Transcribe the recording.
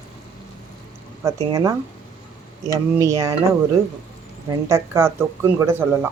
பார்த்திங்கன்னா எம்மியான ஒரு வெண்டைக்காய் தொக்குன்னு கூட சொல்லலாம்.